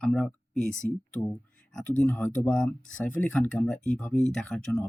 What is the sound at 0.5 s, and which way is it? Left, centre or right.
Speech, left.